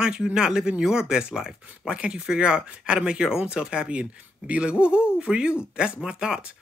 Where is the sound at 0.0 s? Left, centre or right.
Centre.